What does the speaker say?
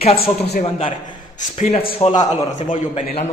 Cazzo altro si deve andare? Spinazzola, allora te voglio bene, l'anno